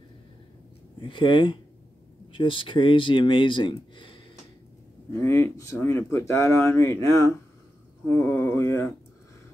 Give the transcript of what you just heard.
Okay, just crazy amazing. Alright, so I'm going to put that on right now. Oh yeah.